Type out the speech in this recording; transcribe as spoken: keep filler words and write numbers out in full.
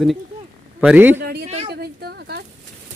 परी। तोड़ के भेज दो आकाश।